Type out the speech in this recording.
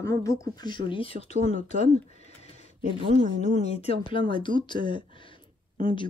Vraiment beaucoup plus joli, surtout en automne. Mais bon, nous on y était en plein mois d'août, donc du